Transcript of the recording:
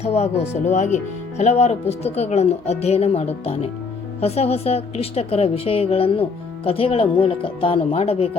ಅರ್ಥವಾಗುವ ಸಲುವಾಗಿ ಹಲವಾರು ಪುಸ್ತಕಗಳನ್ನು ಅಧ್ಯಯನ ಮಾಡುತ್ತಾನೆ. ಹೊಸ ಹೊಸ ಕ್ಲಿಷ್ಟಕರ ವಿಷಯಗಳನ್ನು ಕಥೆಗಳ ಮೂಲಕ ತಾನು ಮಾಡಬೇಕಾದ.